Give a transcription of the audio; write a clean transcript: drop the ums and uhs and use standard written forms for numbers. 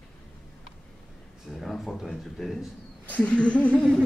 ¿Se sacaron fotos entre ustedes?